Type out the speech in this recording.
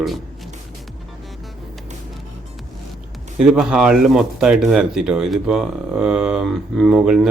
ഇതിപ്പോൾ ഹാളിൽ മൊത്തമായിട്ട് നിരത്തിട്ടോ. ഇതിപ്പോൾ മുകളിൽ നിന്ന്.